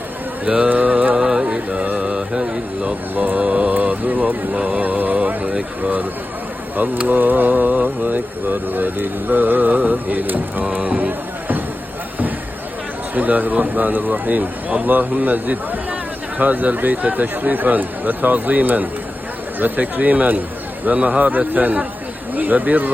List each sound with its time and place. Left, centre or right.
0.4 s mantra: right
1.1 s music: centre
1.5 s a sound: right
3.2 s mantra: right
3.4 s music: right
3.8 s a sound: right
4.5 s a sound: centre
4.8 s mantra: right
5.4 s a sound: right
6.7 s speech: right
10.8 s music: right
13.1 s speech: right